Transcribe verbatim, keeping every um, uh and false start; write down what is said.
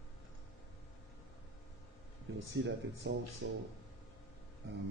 You'll see that it's also um,